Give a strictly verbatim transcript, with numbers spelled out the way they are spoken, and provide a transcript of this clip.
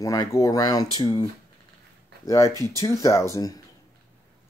When I go around to the I P two thousand,